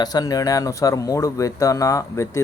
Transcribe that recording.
शासन निर्णयानुसार मूळ वेतनाव्यतिरिक्त.